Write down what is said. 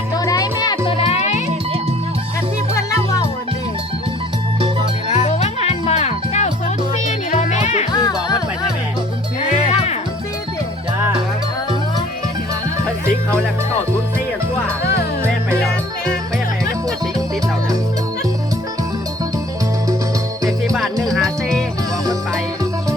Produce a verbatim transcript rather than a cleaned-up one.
ตัวใดแม่ตัวใด กันที่เพื่อนเล่าเว่าอันนี้ ตัวว่างหันบ่เก้าศูนย์สี่นี่บ่แม่ ที่บอกมันไปใช่ไหม เก้าศูนย์สี่เด้ จ้า เพิ่นสิงเขาแล้วก็ศูนย์สี่ตัวแม่ไปแล้ว แม่ไปจะพูดสิงติดเราเนี่ย เลขที่บ้านหนึ่งหาสี่บอกมันไป